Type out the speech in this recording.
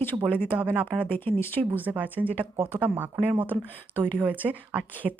কিছু বলে দিতে হবে না, আপনারা দেখে নিশ্চয়ই বুঝতে পারছেন যে এটা কতটা মাখনের মতন তৈরি হয়েছে আর খেতে।